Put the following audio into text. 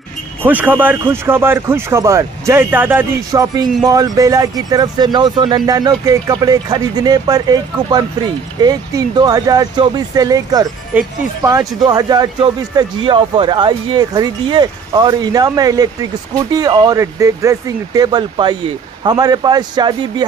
खुश खबर, खुश खबर, खुश खबर। जय दादाजी शॉपिंग मॉल बेला की तरफ से 999 के कपड़े खरीदने पर एक कूपन फ्री। 1/3/2024 से लेकर 31/5/2024 तक ये ऑफर। आइए खरीदिए और इनाम में इलेक्ट्रिक स्कूटी और ड्रेसिंग टेबल पाइए। हमारे पास शादी ब्याह।